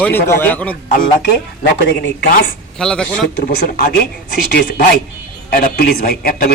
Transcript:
হয়নি তো এখনো। আল্লাহকে লক্ষ্য দেখেনি গাছ খেলা দেখো না। 70 বছর আগে সৃষ্টি হয়েছে। ভাই এটা প্লিজ ভাই একটা।